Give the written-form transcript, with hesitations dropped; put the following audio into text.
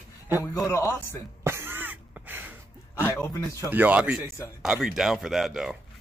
and we go to Austin. I open this trunk. Yo, I'd be down for that though.